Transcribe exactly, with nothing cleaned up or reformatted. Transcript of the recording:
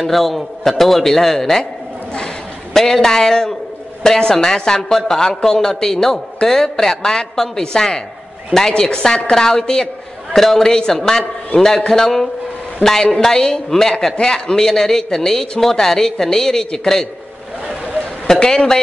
រងទទួលពីលើណា។ ពេលដែលព្រះសម្មាសម្ពុទ្ធព្រះអង្គគង់នៅទីនោះ គឺព្រះបាទពំពិសាដែលជាក្សត្រក្រោយទៀត គ្រងរាជសម្បត្តិនៅក្នុងដែនដីមគធៈ មានរាជធានីឈ្មោះថារាជធានីរាជក្រឹស។ ប្រកេនវេ